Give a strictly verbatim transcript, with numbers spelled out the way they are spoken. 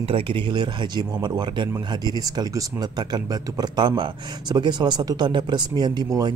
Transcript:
Indragiri Hilir Haji Muhammad Wardan menghadiri sekaligus meletakkan batu pertama sebagai salah satu tanda peresmian dimulainya.